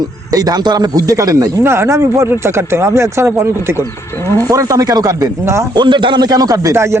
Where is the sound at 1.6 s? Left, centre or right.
Right.